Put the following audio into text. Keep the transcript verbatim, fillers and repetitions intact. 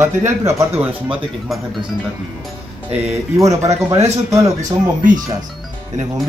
Material, pero aparte, bueno, es un mate que es más representativo. Eh, y bueno, para acompañar eso, todo lo que son bombillas. Tenés bombillas.